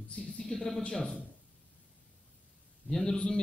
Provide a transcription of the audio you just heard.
Скільки треба часу? Я не розумію.